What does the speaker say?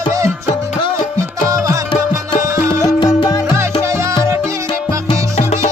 ویل چې دې مینه کې تاوان نه منم. راشه یاره ډېرې پخې شوي.